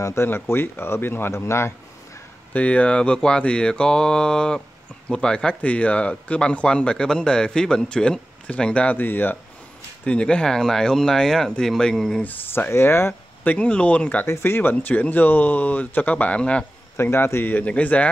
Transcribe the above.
Tên là Quý ở Biên Hòa, Đồng Nai. Thì vừa qua thì có một vài khách thì cứ băn khoăn về cái vấn đề phí vận chuyển. Thì thành ra thì những cái hàng này hôm nay á, thì mình sẽ tính luôn cả cái phí vận chuyển vô cho các bạn ha. Thành ra thì những cái giá.